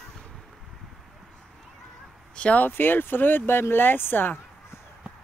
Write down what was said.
Schau, viel Freude beim Lesen.